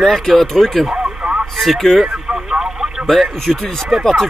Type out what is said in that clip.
Remarque un truc, c'est que j'utilise pas particulièrement.